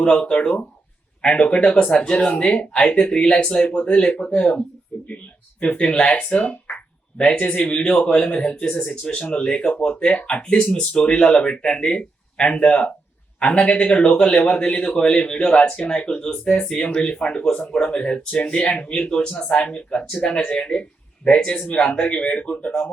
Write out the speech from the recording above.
అవుతాడు. అండ్ ఒకటి ఒక సర్జరీ ఉంది, అయితే 3 lakhs లో అయిపోతుంది, లేకపోతే 15 lakhs. దయచేసి ఈ వీడియో ఒకవేళ మీరు హెల్ప్ చేసే సిచ్యువేషన్ లో లేకపోతే అట్లీస్ట్ మీ స్టోరీలలో పెట్టండి. అండ్ అన్నకైతే ఇక్కడ లోకల్ ఎవరు తెలియదు. ఒకవేళ ఈ వీడియో రాజకీయ నాయకులు చూస్తే CM relief fund కోసం కూడా మీరు హెల్ప్ చేయండి. అండ్ మీరు తోచిన సాయం మీరు ఖచ్చితంగా చేయండి. దయచేసి మీరు అందరికీ వేడుకుంటున్నాము.